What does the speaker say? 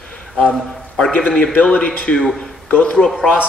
are given the ability to go through a process.